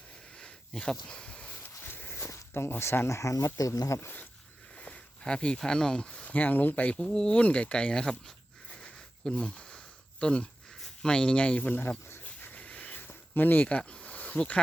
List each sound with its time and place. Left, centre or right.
0.3 s a sound: centre
1.8 s walk: left
2.1 s a sound: left
2.5 s speech: left
3.1 s speech: left
4.8 s speech: left
9.2 s snake: centre
10.8 s speech: centre
11.7 s speech: left
12.0 s a sound: left
12.5 s a sound: left
13.7 s speech: left